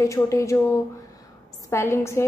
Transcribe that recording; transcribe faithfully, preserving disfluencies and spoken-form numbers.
छोटे जो स्पेलिंग्स है।